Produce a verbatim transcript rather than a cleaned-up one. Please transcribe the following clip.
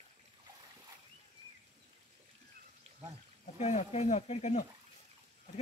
ಹತ್ಕಡೆ ಹತ್ಕಡೆ ಹತ್ಕಡೆ ಕಣ್ಣು.